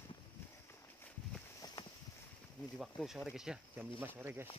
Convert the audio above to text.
Ini di waktu sore guys ya, jam 5 sore guys.